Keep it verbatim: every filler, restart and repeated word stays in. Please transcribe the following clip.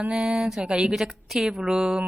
저희가 executive room.